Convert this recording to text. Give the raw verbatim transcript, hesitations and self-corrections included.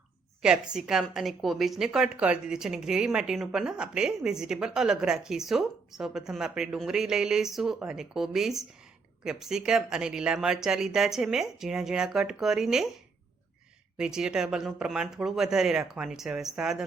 Capsicum અને કોબીજને cut કરી દીધી છે અને ગ્રેવી માટેનું પણ આપણે વેજીટેબલ અલગ રાખીશું. સૌપ્રથમ આપણે ડુંગળી લઈ લઈશું અને કોબીજ, કેપ્સિકમ અને લીલા મરચાં લીધા છે મેં ઝીણા ઝીણા કટ કરીને. વેજીટેબલનું પ્રમાણ થોડું વધારે રાખવાનું છે. હવે સ્વાદ.